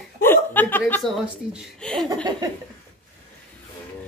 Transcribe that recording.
The grapes are hostage.